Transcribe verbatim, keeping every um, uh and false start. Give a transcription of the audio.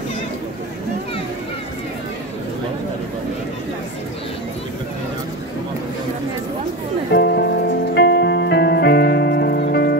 (no speech)